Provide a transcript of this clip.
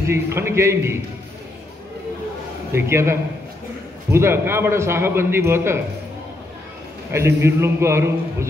खन केही नि के त बुध कहाँबाट शाखाबन्दी भयो त? अहिले मिर्लुङकोहरू।